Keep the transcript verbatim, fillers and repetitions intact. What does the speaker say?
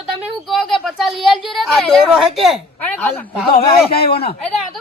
તમે શું કહો કે પચાસ લઈ આવજો રે. આ દોરો હે કે? અરે હાલ એ તો હવે આવી જાય ઓને. એ તો આ તો.